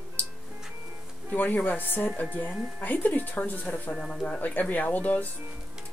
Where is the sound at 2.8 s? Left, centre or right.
Left.